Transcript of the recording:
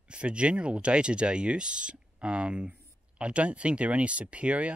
For general day-to-day use, I don't think they're any superior.